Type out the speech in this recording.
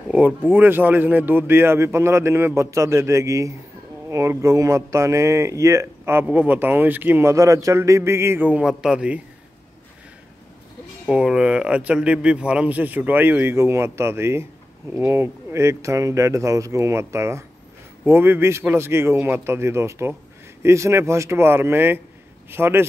और पूरे साल इसने दूध दिया, अभी 15 दिन में बच्चा दे देगी। और गौ माता ने, ये आपको बताऊं, इसकी मदर HLDB की गौ माता थी और HLDB farm से छुटवाई हुई गौ माता थी। वो एक थन डेड था उस गौ माता का, वो भी 20 प्लस की गौ माता थी दोस्तों। इसने फर्स्ट बार में साढ़े